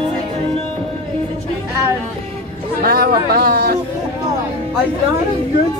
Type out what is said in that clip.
Power back. I got a good.